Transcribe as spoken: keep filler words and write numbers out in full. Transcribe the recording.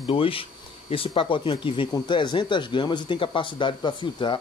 dois. Esse pacotinho aqui vem com trezentas gramas e tem capacidade para filtrar.